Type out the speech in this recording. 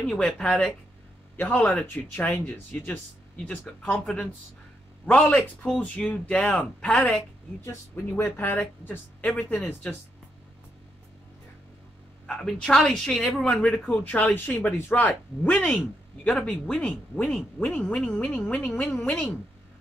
You wear Patek, your whole attitude changes. You just got confidence. Rolex pulls you down. Patek, when you wear Patek, just everything is just. I mean, Charlie Sheen, everyone ridiculed Charlie Sheen, but he's right. Winning. You got to be winning, winning, winning, winning, winning, winning, winning, winning.